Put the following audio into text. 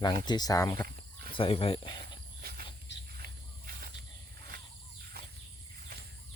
หลังที่สามครับ ใส่ไว้